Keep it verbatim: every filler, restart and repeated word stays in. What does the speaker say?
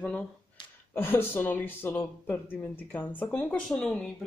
Sono lì solo per dimenticanza. Comunque sono un ibrido.